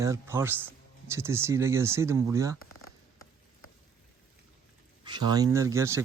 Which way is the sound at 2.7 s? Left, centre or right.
Left.